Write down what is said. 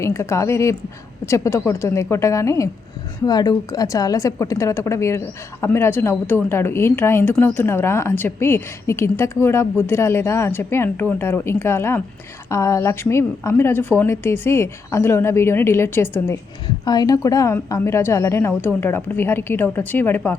ఇంకా కావేరి చెప్పుతో కొడుతుంది. కొట్టగానే వాడు చాలాసేపు కొట్టిన తర్వాత కూడా అమ్మిరాజు నవ్వుతూ ఉంటాడు. ఏంట్రా ఎందుకు నవ్వుతున్నావురా అని చెప్పి, నీకు ఇంతకు కూడా బుద్ధి రాలేదా అని చెప్పి అంటూ ఉంటారు. ఇంకా అలా లక్ష్మి అమ్మిరాజు ఫోన్ తీసి అందులో ఉన్న వీడియోని డిలీట్ చేస్తుంది. అయినా కూడా అమ్మిరాజు అలానే నవ్వుతూ ఉంటాడు. అప్పుడు విహారికి డౌట్ వచ్చి వాడి